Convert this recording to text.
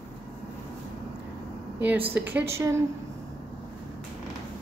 Here's the kitchen.